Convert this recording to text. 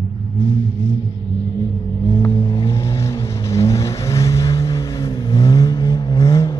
(no speech)